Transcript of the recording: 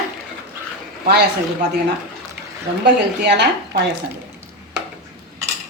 பாயாசம் இது பார்த்திங்கன்னா ரொம்ப ஹெல்த்தியான பாயாசம் இது.